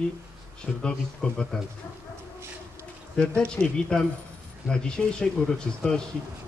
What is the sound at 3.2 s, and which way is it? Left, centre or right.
Speech, centre.